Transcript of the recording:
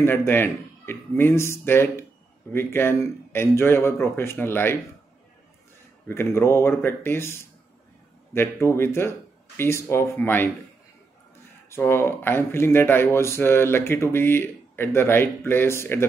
At the end? It means that we can enjoy our professional life, we can grow our practice, that too with a peace of mind. So I am feeling that I was lucky to be at the right place at the